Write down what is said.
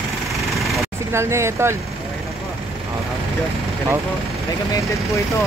Signal ni Tol. Okay na po. Oh. Galing po. Recommended po ito.